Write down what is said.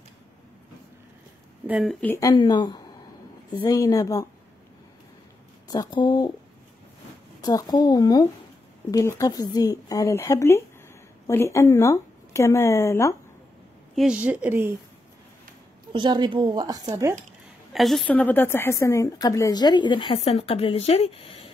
إذن لأن زينب تقوم بالقفز على الحبل، ولأن كمال يجري. أجرب وأختبر. أجس نبضات حسن قبل الجري. إذن حسن قبل الجري.